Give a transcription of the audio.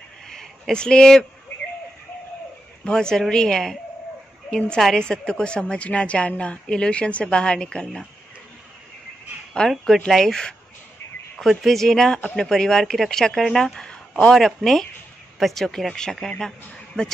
इसलिए बहुत ज़रूरी है इन सारे सत्य को समझना, जानना, इल्यूशन से बाहर निकलना और गुड लाइफ खुद भी जीना, अपने परिवार की रक्षा करना और अपने बच्चों की रक्षा करना। बच्चों।